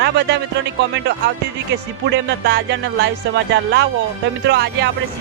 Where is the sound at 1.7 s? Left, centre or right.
Right.